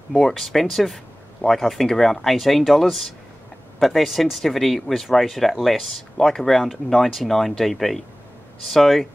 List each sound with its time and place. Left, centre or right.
0.1 s speech: centre